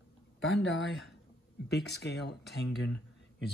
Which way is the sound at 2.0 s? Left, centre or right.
Left.